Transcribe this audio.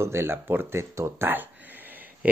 Del aporte total.